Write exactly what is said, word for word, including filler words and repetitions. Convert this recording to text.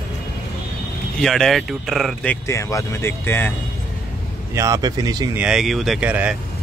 यार ट्विटर देखते हैं, बाद में देखते हैं। यहाँ पे फिनिशिंग नहीं आएगी, उधर कह रहा है।